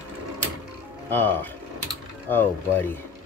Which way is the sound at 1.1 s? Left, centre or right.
Centre.